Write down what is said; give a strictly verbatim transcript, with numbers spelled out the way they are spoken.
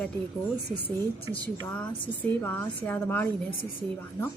တွေကိုစစ်ဆေးကြည့်ရှုပါစစ်ဆေးပါဆရာသမားတွေနဲ့စစ်ဆေးပါနော်။